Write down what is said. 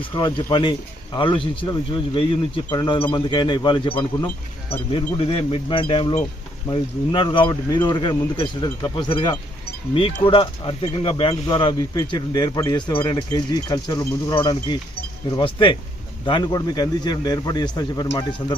తీసుకురావాలని చెప్పని ఆలోచించిన ఇంచుమించు 1000 నుంచి 1200 మందికి అయినా ఇవ్వాలని చెప్పి అనుకున్నాం. మరి మీరు కూడా ఇదే మిడ్ మ్యాన్ డ్యాంలో మరి ఉన్నారు కాబట్టి మీరు ఎవరికైనా ముందుకు వచ్చినట్టయితే తప్పనిసరిగా మీకు కూడా ఆర్థికంగా బ్యాంకు ద్వారా ఇప్పించేటువంటి ఏర్పాటు చేస్తే ఎవరైనా కేజీ కల్చర్లో ముందుకు రావడానికి మీరు వస్తే దాన్ని కూడా మీకు అందించేటువంటి ఏర్పాటు చేస్తామని చెప్పని మాట ఈ సందర్భంగా.